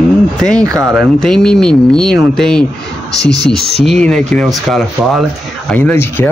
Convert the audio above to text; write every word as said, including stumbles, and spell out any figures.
Não tem, cara, não tem mimimi, não tem C C C, né, que nem os caras falam. Ainda de quebra.